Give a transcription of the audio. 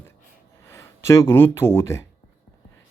즉 루트 5대.